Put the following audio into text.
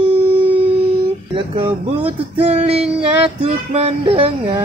Bila kau butuh telinga untuk mendengar.